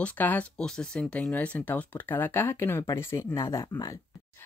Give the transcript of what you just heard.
Dos cajas o 69 centavos por cada caja, que no me parece nada mal.